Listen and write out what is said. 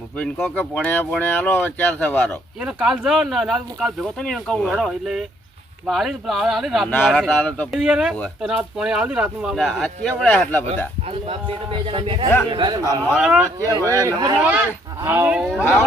ભૂપીન કહો કે પોણ્યા પોણ્યા આલો, હવે ચાર સવારો. એને કાલ જાઓ ને, ના હું કાલ ભેગો થઈને એને કહું હેડો, એટલે વાળી પેલા આલી રાતનું ના હટ આલે તો. એને તો ના પોણે આલી રાતનું. એટલે આ ચેવડે આટલા બધા? બાપ બેટો બે જણા બેઠા. આ મારા ચેવડે? હા.